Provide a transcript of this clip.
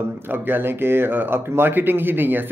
आप कह लें कि आपकी मार्केटिंग ही नहीं है।